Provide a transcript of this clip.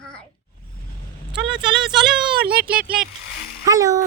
চলো চলো চলো, late late late. Hello.